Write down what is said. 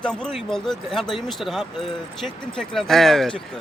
Vurur gibi oldu. Herhalde yemiştir. Ha, çektim tekrardan balık çıktı.